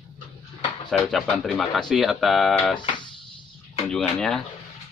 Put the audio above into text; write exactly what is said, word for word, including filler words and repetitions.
Saya ucapkan terima kasih atas kunjungannya.